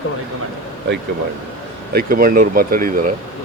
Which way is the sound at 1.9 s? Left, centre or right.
Right.